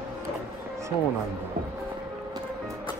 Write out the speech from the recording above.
そうなんだ。